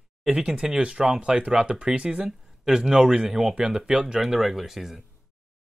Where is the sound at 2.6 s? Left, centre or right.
Centre.